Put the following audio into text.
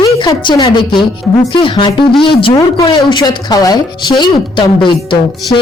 খাচ্ছে না দেখে বুকে হাঁটু দিয়ে জোর করে ঔষধ খাওয়ায় সেই উত্তম বৈদ্য।